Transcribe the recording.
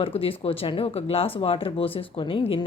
వరకు తీసుకోవచ్చండి. ఒక గ్లాస్ వాటర్ పోసేసుకొని గిన్నె.